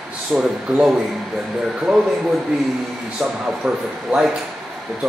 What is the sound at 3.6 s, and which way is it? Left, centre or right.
Speech, centre.